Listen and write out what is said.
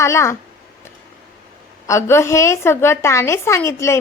आला? अगं, हे सगळं त्यानेच सांगितलंय.